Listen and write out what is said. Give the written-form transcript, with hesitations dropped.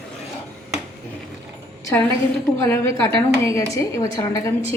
ছানাটা কিন্তু খুব ভালোভাবে কাটানো হয়ে গেছে। এবার ছানাটাকে আমি